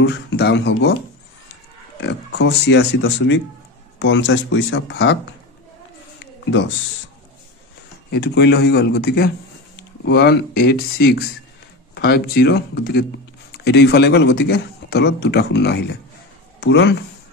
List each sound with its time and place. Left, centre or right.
0.0 s a man's voice: left
2.0 s a man's voice: left
8.1 s a man's voice: left